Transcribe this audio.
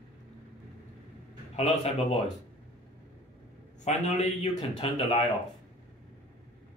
Hello, CyberVoice. Finally, you can turn the light off.